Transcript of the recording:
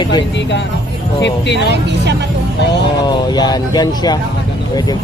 Para hindi ka, safety, no? Hindi siya matumba. Oo, yan. Diyan siya. Pwede.